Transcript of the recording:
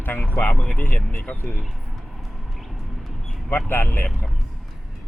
ทางขวามือที่เห็นนี่ก็คือ วัดดานแหลมครับ